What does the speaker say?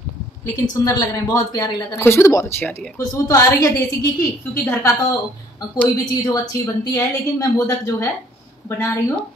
लेकिन सुंदर लग रहे हैं, बहुत प्यारे लग रहे हैं। खुशबू तो बहुत अच्छी आ रही है। खुशबू तो आ रही है देसी घी की, क्योंकि घर का तो कोई भी चीज हो अच्छी बनती है। लेकिन मैं मोदक जो है बना रही हूँ।